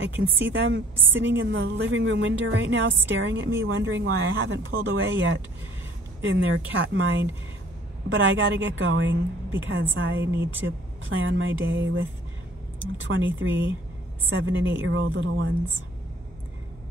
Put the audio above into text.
I can see them sitting in the living room window right now, staring at me, wondering why I haven't pulled away yet in their cat mind. But I got to get going because I need to plan my day with 23 7- and 8-year-old little ones.